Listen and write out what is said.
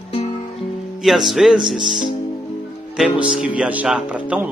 E às vezes temos que viajar para tão